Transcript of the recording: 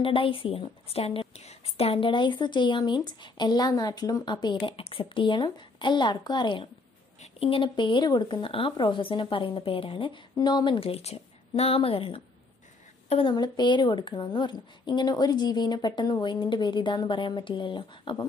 Standardise ചെയ്യണം. Standardise ചെയ്യുക means എല്ലാ നാട്ടിലും ആ പേര് അക്സെപ്റ്റ് ചെയ്യണം, എല്ലാവർക്കും അറിയണം. ഇങ്ങനെ പേര് കൊടുക്കുന്ന ആ പ്രോസസ്സിനെ പറയുന്ന പേരാണ് നോമൻക്ലേച്ചർ, നാമകരണം. അപ്പോൾ നമ്മൾ പേര് കൊടുക്കണമെന്ന് പറഞ്ഞു. ഇങ്ങനെ ഒരു ജീവിനെ പെട്ടെന്ന് പോയി നിന്റെ പേര് ഇതാന്ന് പറയാൻ പറ്റില്ലല്ലോ. അപ്പം